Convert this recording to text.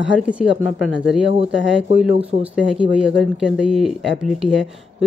हर किसी का अपना अपना नज़रिया होता है। कोई लोग सोचते हैं कि भाई अगर इनके अंदर ये एबिलिटी है तो।